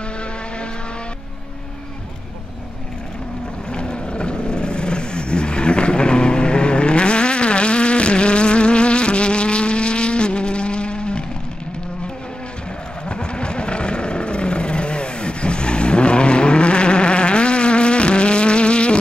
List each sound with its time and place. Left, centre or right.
3.7 s vehicle: left
13.1 s vehicle: left